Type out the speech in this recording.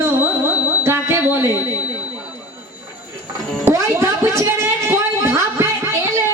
কাকে বলে? কয় ধাপ ছেড়ে কয় ধাপে এলে।